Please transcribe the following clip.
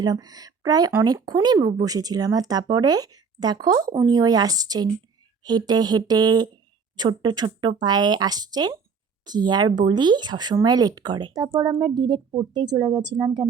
প্রায় অনেকক্ষণই বসেছিলাম। আর তারপরে দেখো উনি ওই আসছেন, হেঁটে হেঁটে ছোট্ট ছোট্ট পায়ে আসছেন। কি আর বলি, সবসময় লেট করে। তারপর আমরা ডিরেক্ট পড়তেই চলে গেছিলাম, কেন।